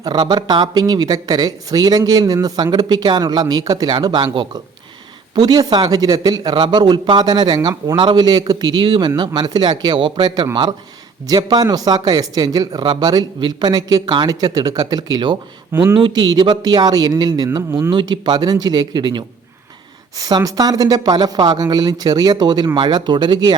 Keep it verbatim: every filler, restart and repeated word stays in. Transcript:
Rubber tapping വിദഗ്ധരെ ശ്രീലങ്കയിൽ നിന്ന് സംഘടിപ്പിക്കാനുള്ള നീക്കത്തിലാണ് Bangkok. പുതിയ സാഹചര്യത്തിൽ റബ്ബർ ഉൽപ്പാദന രംഗം ഉണർവിലേക്ക് തിരിയുമെന്ന് മനസ്സിലാക്കിയ ഓപ്പറേറ്റർമാർ ജപ്പാൻ ഒസാക്ക എക്സ്ചേഞ്ചിൽ റബ്ബറിൽ വിൽപ്പനയ്ക്ക് കാണിച്ച തിടുക്കത്തിൽ കിലോ മുന്നൂറ്റി ഇരുപത്തിയാറ് എന്നിൽ നിന്നും മുന്നൂറ്റി പതിനഞ്ചിലേക്ക് ഇടിഞ്ഞു. സംസ്ഥാനത്തിന്റെ പല ഭാഗങ്ങളിലും ചെറിയ തോതിൽ മഴ തുടരുകയാണ്.